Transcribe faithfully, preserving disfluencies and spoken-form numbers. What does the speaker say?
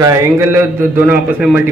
Triangle दोनों आपस में मल्टी।